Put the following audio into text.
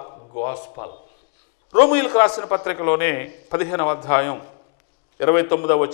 gospel. రోమీయులకు రాసిన పత్రికలోనే 15వ అధ్యాయం 29వ.